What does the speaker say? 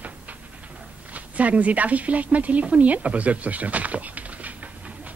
Sagen Sie, darf ich vielleicht mal telefonieren? Aber selbstverständlich doch.